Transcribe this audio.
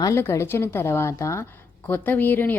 వాళ్ళు గడిచిన తర్వాత కొత్త వీరుని.